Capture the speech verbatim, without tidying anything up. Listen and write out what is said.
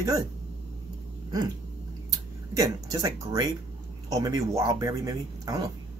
Good. Mm. Again, just like grape or maybe wild berry, maybe. I don't know.